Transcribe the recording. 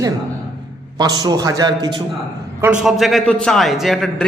500 1000 কিছু? কারণ সব জায়গায় তো চায় যে একটা।